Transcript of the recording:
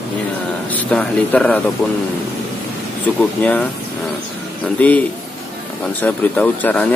Ya, setengah liter ataupun cukupnya. Nah, nanti akan saya beritahu caranya.